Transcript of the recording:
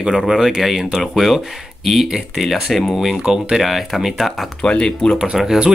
Color verde que hay en todo el juego y le hace muy buen counter a esta meta actual de puros personajes azules.